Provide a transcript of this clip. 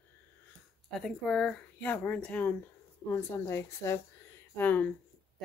I think we're in town on Sunday. So,